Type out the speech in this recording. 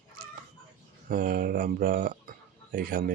আর আমরা এখানে।